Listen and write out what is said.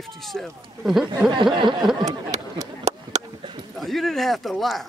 57. Now, you didn't have to laugh.